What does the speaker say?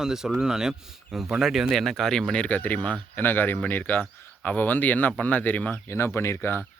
வந்து சொல்லணும்னாலும் உன் பொண்டாட்டி வந்து என்ன காரியம் பண்ணியிருக்கா தெரியுமா? என்ன காரியம் பண்ணியிருக்கா? அவள் வந்து என்ன பண்ணா தெரியுமா? என்ன பண்ணியிருக்கா?